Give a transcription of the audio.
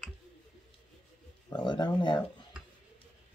Roll it on out.